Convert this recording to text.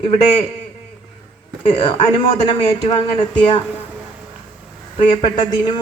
ഇവിടെ അനുമോദനം ഏറ്റുവാങ്ങാനെത്തിയ പ്രിയപ്പെട്ട ദിനു.